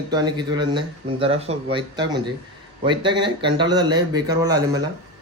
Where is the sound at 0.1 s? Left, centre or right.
Centre.